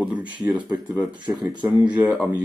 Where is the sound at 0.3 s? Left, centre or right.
Centre.